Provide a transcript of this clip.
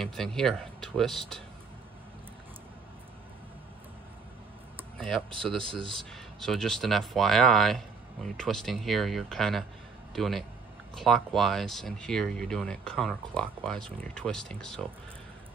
Same thing here, twist. Yep, so this is, so just an FYI, when you're twisting here, you're kind of doing it clockwise, and here you're doing it counterclockwise when you're twisting. So